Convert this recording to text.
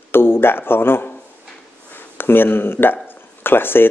ទូដាក់ផងនោះគ្មានដាក់ក្លាសេ។